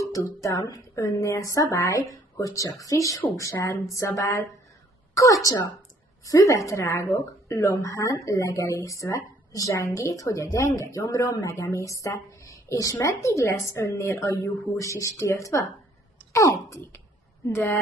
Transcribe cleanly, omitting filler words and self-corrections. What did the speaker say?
Tudtam, önnél szabály, hogy csak friss húsárut zabál. Kacsa! Füvet rágok, lomhán legelészve, zsengét, hogy a gyenge gyomrom megemészze. És meddig lesz önnél a juhhús is tiltva? Eddig. De.